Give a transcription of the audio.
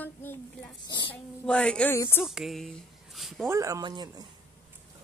Don't need glasses. I need Why? Eh, it's okay. Wala naman yan eh.